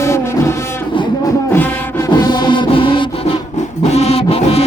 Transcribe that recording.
హైదరాబాద్ జరుగుతుంది. దీనికి.